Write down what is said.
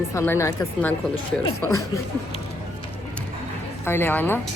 İnsanların arkasından konuşuyoruz falan. Öyle yani.